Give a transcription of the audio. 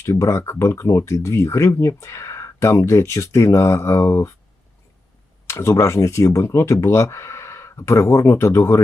Брак банкноти 2 гривні, там, де частина зображення цієї банкноти була перегорнута догори.